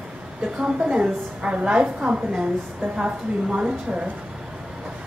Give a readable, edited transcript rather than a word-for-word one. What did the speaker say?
The components are life components that have to be monitored.